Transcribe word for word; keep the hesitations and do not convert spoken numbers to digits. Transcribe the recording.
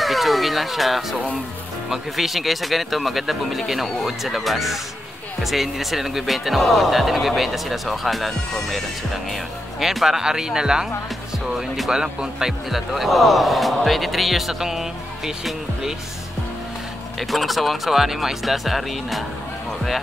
Pitsugin lang siya. So kung mag-fishing kayo sa ganito, maganda bumili kayo ng uod sa labas. Kasi hindi na sila nagbebenta ng uod. Dati nagbebenta sila, so akala ko meron sila ngayon. Ngayon parang arena lang. So hindi ko alam kung type nila to. Eh, twenty-three years na tong fishing place. Eh kung sawang-sawa na yung mga isda sa arena, o kaya.